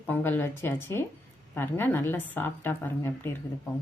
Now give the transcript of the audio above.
பொங்கல் வச்சாச்சு பாருங்கள். நல்லா சாஃப்டாக பாருங்கள் எப்படி இருக்குது பொங்கல்.